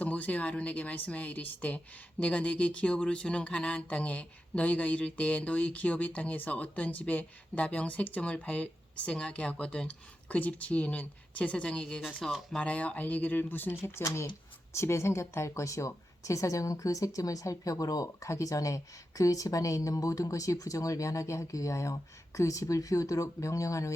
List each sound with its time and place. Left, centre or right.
0.0 s speech: left
12.2 s speech: centre
12.5 s speech: left
14.7 s speech: left